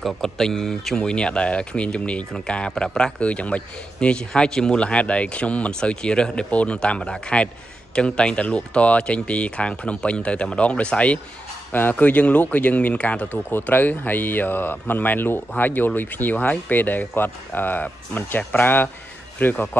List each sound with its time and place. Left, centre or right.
0.0 s speech: centre; by 19.8 s left